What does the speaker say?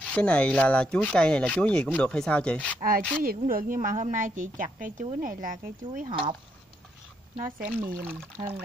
Cái này là chuối cây này là chuối gì cũng được hay sao chị? À, chuối gì cũng được, nhưng mà hôm nay chị chặt cây chuối này là cây chuối hột, nó sẽ mềm hơn.